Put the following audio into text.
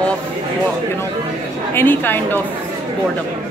Off any kind of boredom.